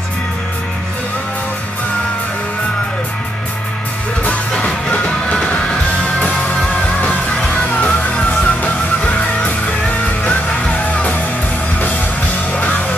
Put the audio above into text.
Years of my life.